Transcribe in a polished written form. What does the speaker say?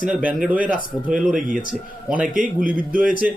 হাসিনার ব্যানগেট হয়ে রাজপথ হয়ে লড়ে গিয়েছে, অনেকেই গুলিবিদ্ধ হয়েছে।